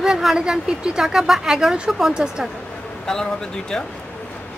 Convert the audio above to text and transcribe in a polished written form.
150 টাকা বা 1150 টাকা। কালার হবে দুইটা।